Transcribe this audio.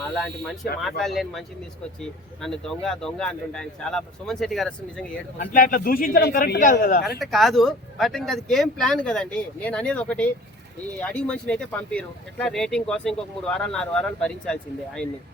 అలాంటి మనిషి, మాట్లాడలేని మనిషిని తీసుకొచ్చి నన్ను దొంగ దొంగ అంటుంటే ఆయన చాలా, సుమన్ శెట్టి గారు అసలు నిజంగా ఏడుపు. అట్లా దూషించడం కరెక్ట్ కాదు కదా. కరెక్ట్ కాదు, బట్ ఇంకా అది గేమ్ ప్లాన్ కదండి. నేను అనేది ఒకటి, ఈ అడిగి మనిషిని అయితే పంపిరు, ఎట్లా రేటింగ్ కోసం ఇంకొక 3 వారాలు 4 వారాలు భరించాల్సిందే ఆయన్ని.